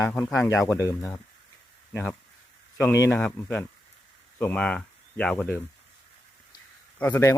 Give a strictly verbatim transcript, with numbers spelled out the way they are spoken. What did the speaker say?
ค่อนข้างยาวกว่าเดิมนะครับ นะครับ ช่วงนี้นะครับเพื่อน ส่งมายาวกว่าเดิม ก็แสดง